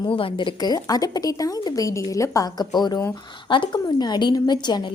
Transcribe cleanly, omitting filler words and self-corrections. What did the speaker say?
வந்திருக்கு. அதை பற்றி தான் இந்த வீடியோவில் பார்க்க போகிறோம். அதுக்கு முன்னாடி நம்ம சேனல்.